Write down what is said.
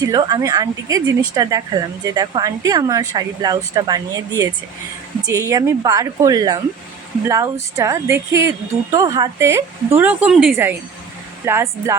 আমি আন্টিকে জিনিসটা দেখালাম যে দেখো আন্টি আমার শাড়ি ব্লাউজটা বানিয়ে দিয়েছে। যেই আমি বার করলাম ব্লাউজটা, দেখি দুটো হাতে দুরকম ডিজাইন, প্লাস।